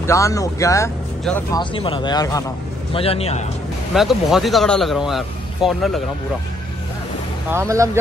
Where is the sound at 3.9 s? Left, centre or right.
Centre.